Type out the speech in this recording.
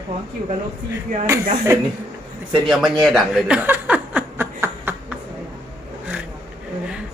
ของคิวกับลบซี่เทือนี่กัน เส้นนี้เส้นนี้เอามาแง่ดังเลยเดี๋ยวนะ สวยอ่ะเออว่ะเออ